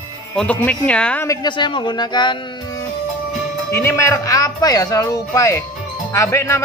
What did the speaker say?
Untuk mic-nya saya menggunakan ini merek apa ya? Saya lupa ya. AB6.